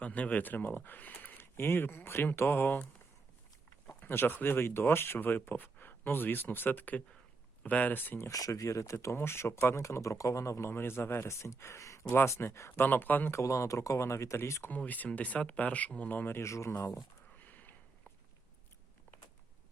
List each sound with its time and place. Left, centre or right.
0.0 s speech: left
4.0 s speech: left
8.3 s speech: left
9.1 s speech: left
11.3 s speech: left
13.3 s speech: left
14.7 s speech: left
16.4 s speech: left
17.3 s a sound: left